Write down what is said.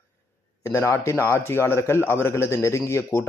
இந்த நாட்டின் ஆட்சியாளர்கள் அவர்களது நெருங்கிய.